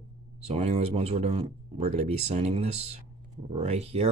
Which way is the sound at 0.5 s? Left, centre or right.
Centre.